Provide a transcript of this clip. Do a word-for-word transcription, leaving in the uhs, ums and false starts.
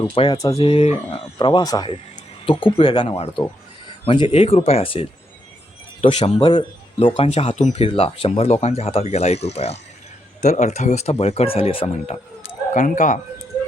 रुपयाचा जे प्रवास आहे तो खूप वेगानं वाढतो. म्हणजे एक रुपया असेल तो शंभर लोकांच्या हातून फिरला, शंभर लोकांच्या हातात गेला एक रुपया, तर अर्थव्यवस्था बळकट झाली असं म्हणतात. कारण का?